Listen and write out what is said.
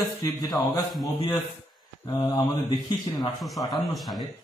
Strip, যেটা August Mobius আমাদের দেখিয়েছিলেন 1858 সালে।